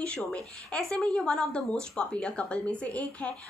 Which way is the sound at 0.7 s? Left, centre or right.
Centre.